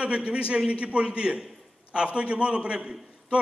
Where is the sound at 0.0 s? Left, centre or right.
Right.